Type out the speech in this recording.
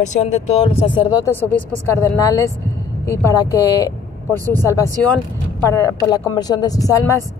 De todos los sacerdotes, obispos, cardenales, y para que por su salvación, por la conversión de sus almas.